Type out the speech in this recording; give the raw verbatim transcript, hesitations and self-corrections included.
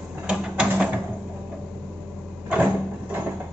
(no speech)